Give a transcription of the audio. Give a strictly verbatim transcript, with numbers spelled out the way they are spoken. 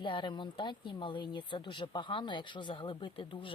Для ремонтантній малині це дуже погано, якщо заглибити дуже.